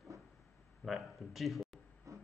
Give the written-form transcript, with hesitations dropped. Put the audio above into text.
Knight to g4.